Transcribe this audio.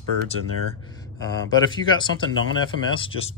Birds in there. But if you got something non-FMS, just